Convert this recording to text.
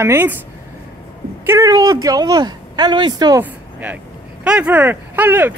Means get rid of all the Halloween stuff. Yeah. Time for hello.